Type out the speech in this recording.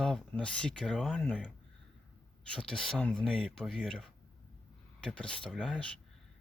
Настільки реальною, що ти сам в неї повірив. Ти представляєш?